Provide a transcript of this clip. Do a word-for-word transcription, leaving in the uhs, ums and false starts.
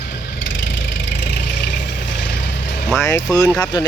ไม้ฟืนครับตัว